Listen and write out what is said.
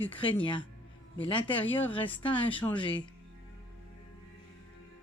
Ukrainien, mais l'intérieur resta inchangé.